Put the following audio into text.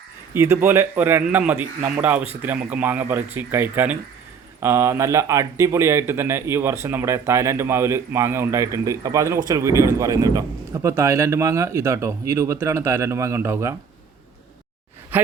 ഇതുപോലെ ഒരെണ്ണം മതി നമ്മുടെ ആവശ്യത്തിന് നമുക്ക് മാങ്ങ പറിച്ച് കഴിക്കാൻ. നല്ല അടിപൊളിയായിട്ട് തന്നെ ഈ വർഷം നമ്മുടെ തായ്ലാൻഡ് മാവിൽ മാങ്ങ ഉണ്ടായിട്ടുണ്ട്. അപ്പോൾ അതിനെക്കുറിച്ചൊരു വീഡിയോ ആണ് പറയുന്നത് കേട്ടോ. അപ്പോൾ തായ്ലാൻഡ് മാങ്ങ ഇതാട്ടോ, ഈ രൂപത്തിലാണ് തായ്ലാൻഡ് മാങ്ങ ഉണ്ടാവുക. ഹായ്.